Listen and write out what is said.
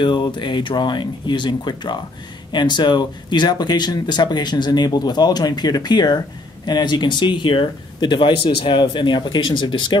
Build a drawing using QuickDraw. And so this application is enabled with AllJoyn peer-to-peer, and as you can see here, the devices have and the applications have discovered.